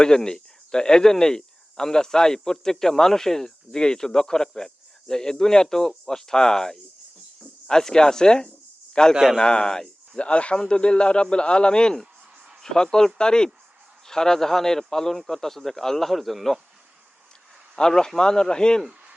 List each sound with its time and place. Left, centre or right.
0.3 s a man's voice: centre
10.2 s a man's voice: left; by 16.6 s centre
17.7 s a man's voice: centre